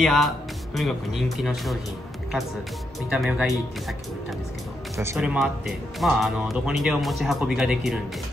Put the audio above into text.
いや、とにかく人気の商品かつ見た目がいいってさっきも言ったんですけど、それもあって、まあどこにでも持ち運びができるんで。